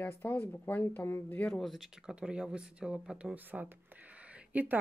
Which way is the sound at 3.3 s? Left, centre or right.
Right.